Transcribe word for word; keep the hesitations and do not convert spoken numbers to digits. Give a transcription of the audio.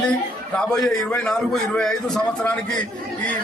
రాబోయే ఇరవై నాలుగు ఇరవై ఐదు సంవత్సరానికి ఈ.